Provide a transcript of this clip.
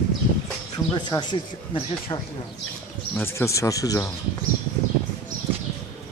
Çumra Çarşı, Merkez Çarşı Camii. Merkez Çarşı Camii.